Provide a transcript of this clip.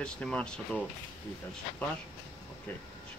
Që ti marrë që ato pika që thash, okej.